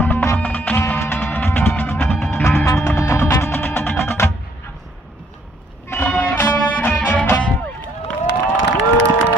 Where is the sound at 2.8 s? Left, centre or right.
Left.